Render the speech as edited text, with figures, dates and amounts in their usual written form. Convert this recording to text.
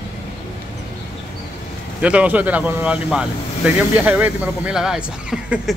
Yo tengo suerte con los animales. Tenía un viaje de Betty y me lo comí en la garza.